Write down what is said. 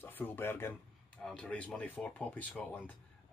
A full Bergen to raise money for Poppyscotland.